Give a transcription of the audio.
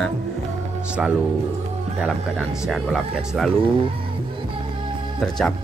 Selalu dalam keadaan sehat walafiat selalu, tercapai.